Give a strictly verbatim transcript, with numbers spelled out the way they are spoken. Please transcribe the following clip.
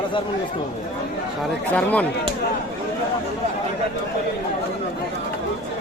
সাড়ে চার মন।